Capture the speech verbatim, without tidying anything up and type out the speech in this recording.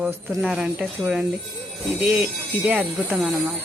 వస్తున్నారంటే చూడండి, ఇదే ఇదే అద్భుతం అన్నమాట.